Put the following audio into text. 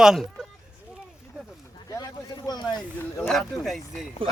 কেনা কইছে বল নাই। লাড্ডু খাইছে।